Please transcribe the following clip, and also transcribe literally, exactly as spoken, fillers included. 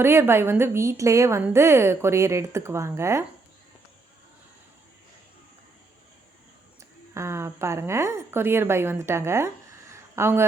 Courier boy வந்து வீட்டிலையே வந்து கொரியர் எடுத்துக்குவாங்க. பாருங்கள், கொரியர் பாய் வந்துட்டாங்க. அவங்க.